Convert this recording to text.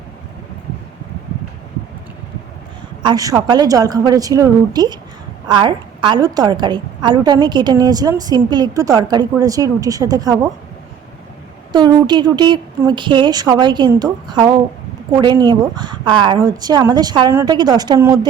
আর সকালে জলখাবারে ছিল রুটি আর আলুর তরকারি। আলুটা আমি কেটে নিয়েছিলাম, সিম্পল একটু তরকারি করেছি, রুটির সাথে খাবো। তো রুটি টুটি খেয়ে সবাই কিন্তু খাওয়া করে নেব। আর হচ্ছে আমাদের 9:30 কি 10টার মধ্যে।